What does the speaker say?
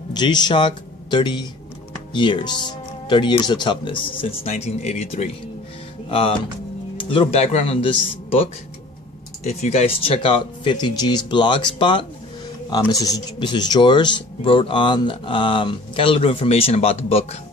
G-Shock 30 years. 30 years of toughness since 1983. A little background on this book. If you guys check out 50G's blogspot, Mrs. George wrote on, got a little information about the book.